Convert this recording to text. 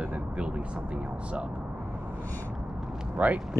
Than building something else up. Right?